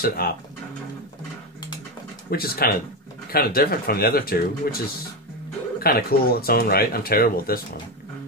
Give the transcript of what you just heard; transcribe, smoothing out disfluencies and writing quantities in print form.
It up, which is kind of different from the other two, which is kind of cool in its own right. I'm terrible at this one.